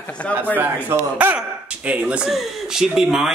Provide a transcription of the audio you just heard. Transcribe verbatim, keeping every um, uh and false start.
Stop playing with me. Hold up. Hey, listen. She'd be mine.